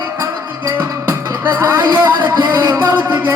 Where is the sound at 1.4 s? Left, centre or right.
Right.